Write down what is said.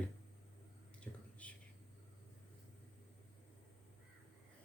Jagadishwari.